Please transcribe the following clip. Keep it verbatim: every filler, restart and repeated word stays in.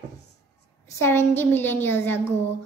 seventy million years ago.